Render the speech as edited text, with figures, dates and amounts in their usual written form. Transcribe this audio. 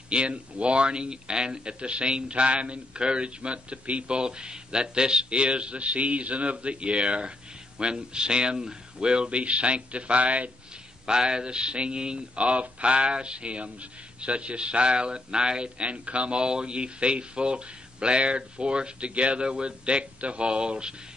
In warning and at the same time encouragement to people that this is the season of the year when sin will be sanctified by the singing of pious hymns such as Silent Night and Come All Ye Faithful, blared forth together with Deck the Halls.